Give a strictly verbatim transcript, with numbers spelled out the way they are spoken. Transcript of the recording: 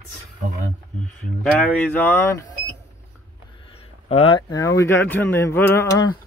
Hold on. Battery's on. Alright, now we gotta turn the inverter on.